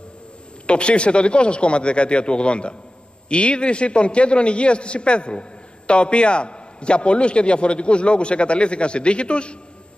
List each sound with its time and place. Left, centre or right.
0.7 s a man's voice: left